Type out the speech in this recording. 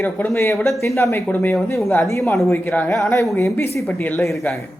கொடுமையை விட தீண்டாமை கொடுமையை வந்து இவங்க அதிகமாக அனுபவிக்கிறாங்க. ஆனால் இவங்க எம்பிசி பட்டியலில் இருக்காங்க.